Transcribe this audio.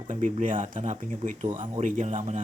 Kayong Biblia at hanapin niyo po ito, ang original na Ama.